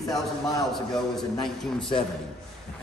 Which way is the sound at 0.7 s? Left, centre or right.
Centre.